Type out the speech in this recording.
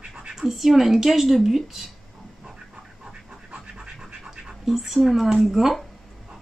Ici, on a une cage de but. Ici, on a un gant.